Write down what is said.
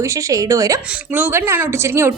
Shade വരും. Glue ഗണ്ണാണ് ഒട്ടിച്ചിരിക്കുന്നത്.